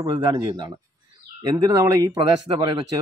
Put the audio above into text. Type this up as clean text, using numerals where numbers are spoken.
പ്രതിദാനം ചെയ്യുന്നതാണ്. എന്തിന് നമ്മൾ ഈ പ്രദേശത്തെ പറയുന്ന?